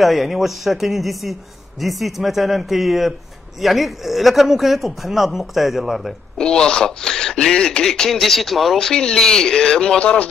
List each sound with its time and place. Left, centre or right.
0.0 s speech: centre
6.3 s speech: centre
8.7 s speech: centre
9.9 s speech: left